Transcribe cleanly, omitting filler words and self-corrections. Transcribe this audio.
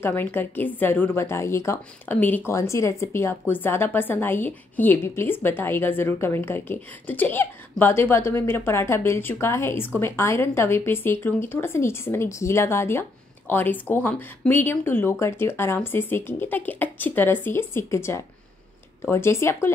Comment करके ज़रूर बताइएगा और मेरी कौन सी रेसिपी आपको ज़्यादा पसंद आई है ये भी प्लीज़ बताइएगा ज़रूर कमेंट करके। तो चलिए बातों ही बातों में मेरा पराठा बेल चुका है। इसको मैं आयरन तवे पे सेक लूँगी। थोड़ा सा नीचे से मैंने घी लगा दिया और इसको हम medium to low करते हुए आराम से सेकेंगे ताकि अच्छी तरह से ये सिक जाए। तो और जैसे आपको